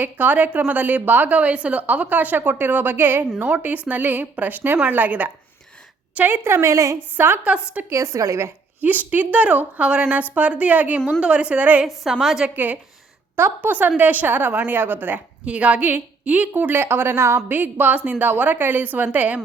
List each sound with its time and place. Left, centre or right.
0.0 s a woman's voice: right
6.4 s a woman's voice: right
7.5 s a woman's voice: right
7.9 s a woman's voice: right
8.8 s a woman's voice: right
12.2 s a woman's voice: centre
12.5 s a woman's voice: right
15.4 s a woman's voice: right
16.8 s a woman's voice: right
17.5 s a woman's voice: right